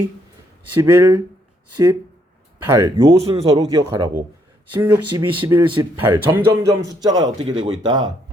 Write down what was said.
11, 18 요 순서로 기억하라고. 16, 12, 11, 18 점점점 숫자가 어떻게 되고 있다?